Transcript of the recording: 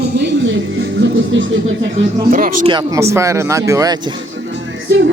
Винник з акустичною концертною програмою. Трошки атмосфери на бюветі.